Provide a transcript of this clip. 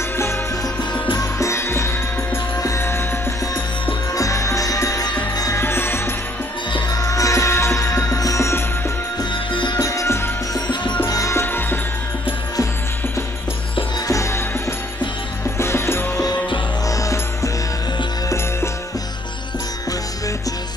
When you're up there with riches.